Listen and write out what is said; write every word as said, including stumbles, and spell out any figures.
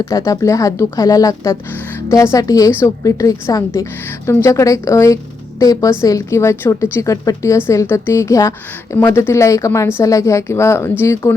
होतात, आपले हात दुखायला लागतात. त्यासाठी एक सोपी ट्रिक सांगते. तुमच्याकडे एक टेप असेल किंवा छोटी चिकटपट्टी असेल तर ती घ्या, मदतीला एका माणसाला घ्या किंवा जी कोणी.